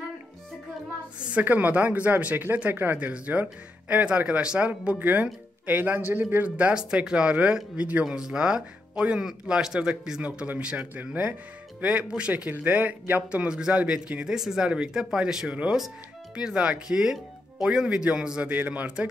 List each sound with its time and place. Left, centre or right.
1.4 s speech: right
18.5 s speech: right